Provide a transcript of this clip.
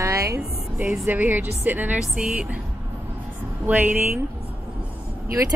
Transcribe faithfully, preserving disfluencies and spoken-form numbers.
Guys, Daisy's over here just sitting in her seat, waiting. You were